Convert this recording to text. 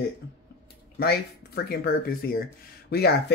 Life freaking purpose here. We got